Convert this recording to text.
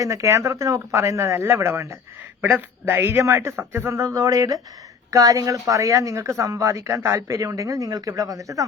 കേന്ദ്രത്തിനൊക്കെ പറയുന്നതല്ല ഇവിടെ വേണ്ടത്. ഇവിടെ ധൈര്യമായിട്ട് സത്യസന്ധതയോടെ കാര്യങ്ങൾ പറയാൻ നിങ്ങൾക്ക് സംവാദിക്കാൻ താല്പര്യമുണ്ടെങ്കിൽ നിങ്ങൾക്ക് ഇവിടെ വന്നിട്ട്.